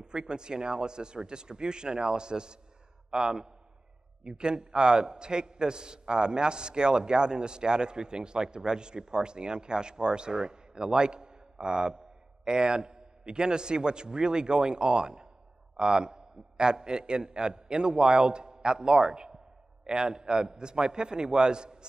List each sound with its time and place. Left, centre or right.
0.0 s a man's voice: right